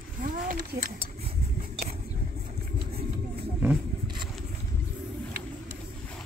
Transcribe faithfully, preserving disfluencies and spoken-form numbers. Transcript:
아, 미치겠다. 응?